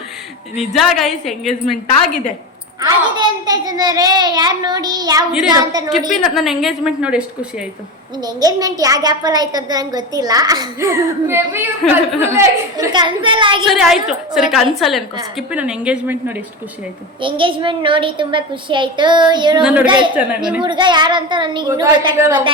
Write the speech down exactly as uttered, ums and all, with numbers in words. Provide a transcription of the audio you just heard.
ನಿಜ guys, engagement ಆಗಿದೆ. ಆಗಿದೆ ಅಂತ ಜನರೇ, ಯಾರು ನೋಡಿ, ಯಾವ ಹುಡುಗ ಅಂತ ನೋಡಿ. ಕಿಪ್ಪಿ, ನನ್ನ ಎಂಗೇಜ್ಮೆಂಟ್ ನೋಡಿ ಎಷ್ಟು ಖುಷಿ ಆಯ್ತು? ನಿನ್ ಎಂಗೇಜ್ಮೆಂಟ್ ಯಾವ ಗ್ಯಾಪಲ್ಲಿ ಆಯ್ತು ಅಂತ ನಂಗೆ ಗೊತ್ತಿಲ್ಲ. ಕನ್ಸಲ್ ಆಗಿ. ಸರಿ ಆಯ್ತು, ಸರಿ, ಕನ್ಸಲ್ಲಿ ಅನ್ಕೋ. ಸ್ಕಿಪ್ಪಿ, ನನ್ನ ಎಂಗೇಜ್ಮೆಂಟ್ ನೋಡಿ ಎಷ್ಟು ಖುಷಿ ಆಯ್ತು? ಎಂಗೇಜ್ಮೆಂಟ್ ನೋಡಿ ತುಂಬಾ ಖುಷಿ ಆಯ್ತು. ಇವ್ರು ಹುಡ್ಗ ನನ್ನ ಹುಡ್ಗ ಎಷ್ಟ್ ಚೆನ್ನಾಗವ್ನೆ. ನಿಮ್ ಹುಡುಗ ಯಾರು ಅಂತ ನನಗೆ ಇನ್ನೂ ಗೊತ್ತಾಗ್ತಿಲ್ಲ.